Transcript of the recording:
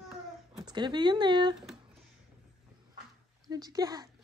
What's gonna be in there? What did you get?